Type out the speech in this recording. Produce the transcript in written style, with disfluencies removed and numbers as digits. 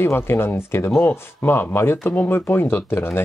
いわけなんですけども、まあ、マリオットボンボイポイントっていうのはね、